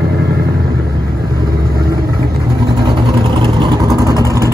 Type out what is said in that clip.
(no speech)